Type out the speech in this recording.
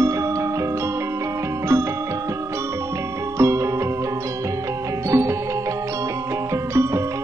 (no speech)